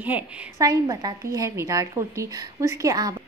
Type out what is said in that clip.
है। साई बताती है विराट को कि उसके आबा।